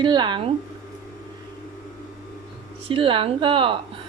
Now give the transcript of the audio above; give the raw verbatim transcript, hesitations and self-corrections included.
ชิ้นหลัง ชิ้นหลังก็